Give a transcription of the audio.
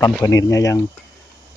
Venirnya yang.